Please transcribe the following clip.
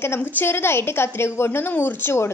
നമുക്ക് ചെറുതായിട്ട് കത്രിക കൊണ്ടൊന്ന് മുറിച്ച് കൊടുക്കാം.